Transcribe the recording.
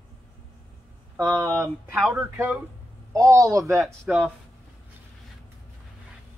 Powder coat, all of that stuff.